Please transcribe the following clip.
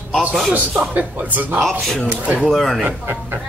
Options. It's not a style. It's an options of learning.